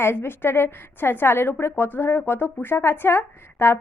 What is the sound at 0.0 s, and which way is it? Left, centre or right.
A woman's voice, left.